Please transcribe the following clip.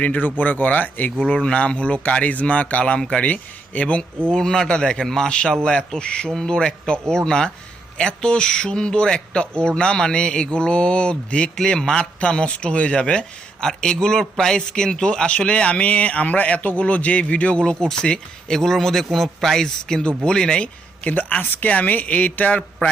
প্রিন্টের উপরে করা। এগুলোর নাম হলো কারিজমা কালামকারী। এবং ওড়নাটা দেখেন মাশাআল্লাহ, এত সুন্দর একটা ওড়না, এত সুন্দর একটা ওড়না, মানে এগুলো দেখলে মাথা নষ্ট হয়ে যাবে। আর এগুলোর প্রাইস কিন্তু আসলে আমরা এতগুলো যে ভিডিওগুলো করছি এগুলোর মধ্যে কোনো প্রাইস কিন্তু বলি নাই, কিন্তু আজকে আমি এইটার